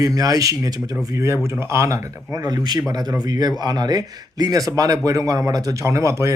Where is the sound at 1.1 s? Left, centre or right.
Right.